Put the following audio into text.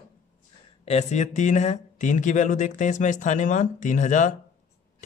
ऐसे ये 3 है, 3 की वैल्यू देखते हैं इसमें स्थानीय मान 3000।